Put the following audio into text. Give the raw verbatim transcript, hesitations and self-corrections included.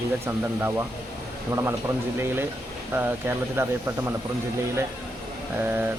ചന്ത ഉണ്ടാവുക. നമ്മുടെ മലപ്പുറം ജില്ലയിൽ, കേരളത്തിൽ അറിയപ്പെട്ട മലപ്പുറം ജില്ലയിലെ.